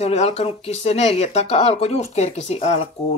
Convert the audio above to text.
Se oli alkanutkin se 4, taikka alkoi just kerkesi alkuun.